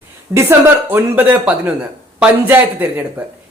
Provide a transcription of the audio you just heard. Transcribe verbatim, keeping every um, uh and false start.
December ഒൻപത്, പതിനൊന്ന് പഞ്ചായത്ത് തിരഞ്ഞെടുപ്പ്.